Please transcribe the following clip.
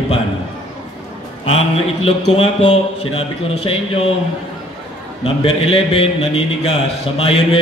Ang itlog ko nga po, sinabi ko na sa inyo, number 11, naninigas sa Mayo.